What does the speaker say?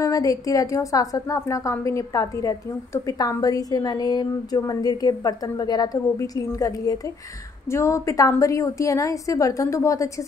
मैं देखती रहती हूँ और साथ साथ ना अपना काम भी निपटाती रहती हूँ। तो पीताम्बरी से मैंने जो मंदिर के बर्तन वगैरह थे वो भी क्लीन कर लिए थे। जो पीताम्बरी होती है ना, इससे बर्तन तो बहुत अच्छे से